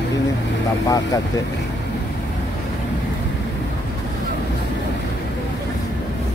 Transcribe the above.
Ini Tapaka te.